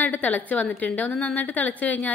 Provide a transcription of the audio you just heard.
നന്നായിട്ട് തിളച്ച് വന്നിട്ടുണ്ട്. ഒന്ന് നന്നായിട്ട് തിളച്ച് കഴിഞ്ഞാൽ